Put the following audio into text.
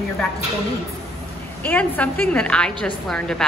Your back to school needs. And something that I just learned about.